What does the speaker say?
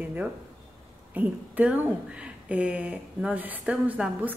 Entendeu? Então, nós estamos na busca.